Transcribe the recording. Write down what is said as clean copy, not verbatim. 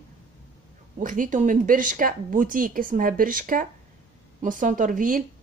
وخذيته من برشكا، بوتيك اسمها برشكا من centre-ville.